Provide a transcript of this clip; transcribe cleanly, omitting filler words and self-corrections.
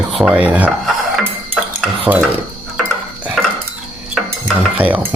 ค่อยๆนะครับ ค่อยๆนำไข่ออก